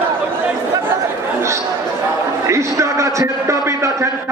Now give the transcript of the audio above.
ইশরাক আছেন, তাবিদ আছেন।